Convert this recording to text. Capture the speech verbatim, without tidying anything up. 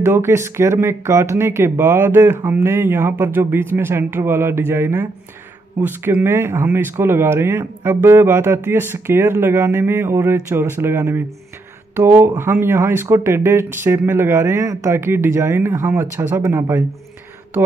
दो के स्क्वायर में काटने के बाद हमने यहाँ पर जो बीच में सेंटर वाला डिज़ाइन है उसके में हम इसको लगा रहे हैं। अब बात आती है स्क्वायर लगाने में और चौरस लगाने में, तो हम यहाँ इसको टेढ़े शेप में लगा रहे हैं ताकि डिज़ाइन हम अच्छा सा बना पाए। तो।